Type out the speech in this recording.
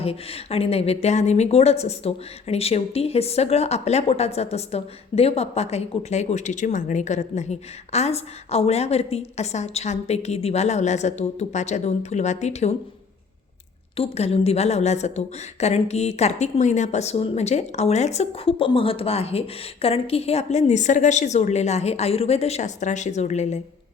आहे आणि नैवेद्य हा नेहमी गोडच असतो. आणि शेवटी हे सगळं आपल्या पोटात जात असतं. देवबाप्पा काही कुठल्याही गोष्टीची मागणी करत नाही. आज आवळ्यावरती असा छानपैकी दिवा लावला जातो. तुपाच्या दोन फुलवाती ठेवून तूप घालून दिवा लावला जातो, कारण की कार्तिक महिन्यापासून म्हणजे आवळ्याचं खूप महत्त्व आहे, कारण की हे आपल्या निसर्गाशी जोडलेलं आहे, आयुर्वेदशास्त्राशी जोडलेलं आहे.